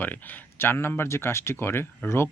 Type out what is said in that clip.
করে। 4 নাম্বার যে কাজটি করে, রোগ।